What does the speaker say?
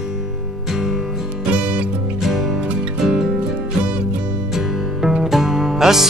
As.